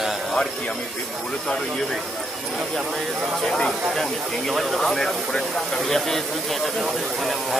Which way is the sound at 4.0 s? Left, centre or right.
Centre.